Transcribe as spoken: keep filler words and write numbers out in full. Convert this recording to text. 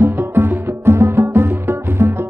(no speech)